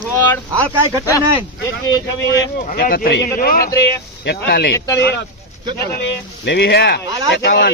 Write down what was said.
હાલ કાંઈ ઘટે નહીં. 21, 26, 31, 31, 41. 41, 46. લેવી હે 51.